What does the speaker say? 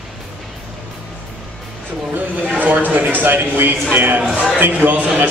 So we're really looking forward to an exciting week, and thank you all so much.